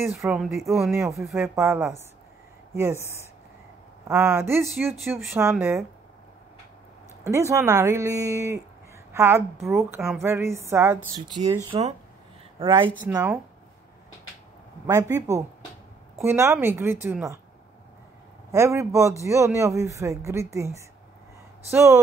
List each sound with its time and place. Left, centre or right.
0.1 s speech: centre
0.9 s a woman's voice: centre
3.0 s speech: centre
4.1 s a woman's voice: centre
7.2 s a woman's voice: centre
13.0 s a woman's voice: centre
14.9 s a woman's voice: centre
18.5 s a woman's voice: centre